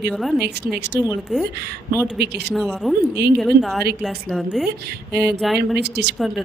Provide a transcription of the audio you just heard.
வீடியோலாம் நெக்ஸ்ட்டு உங்களுக்கு நோட்டிஃபிகேஷனாக வரும். நீங்களும் இந்த ஆரி கிளாஸில் வந்து ஜாயின் பண்ணி ஸ்டிச் பண்ணுறது.